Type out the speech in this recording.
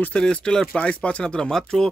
Stellar price পাচ্ছেন আপনারা মাত্র।